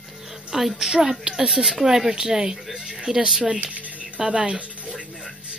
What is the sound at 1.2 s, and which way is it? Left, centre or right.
Speech, right.